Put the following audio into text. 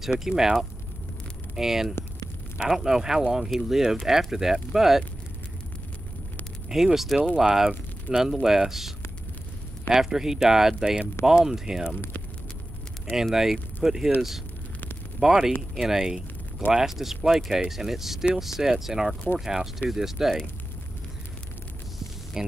Took him out, and I don't know how long he lived after that, but he was still alive nonetheless. After he died, they embalmed him, and they put his body in a glass display case, and it still sits in our courthouse to this day. In